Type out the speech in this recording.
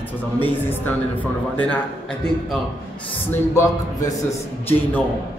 It was amazing standing in front of her. Then I think Slim Buck versus J-No.